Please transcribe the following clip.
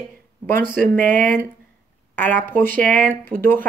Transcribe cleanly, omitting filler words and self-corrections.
Bonne semaine. À la prochaine pour d'autres.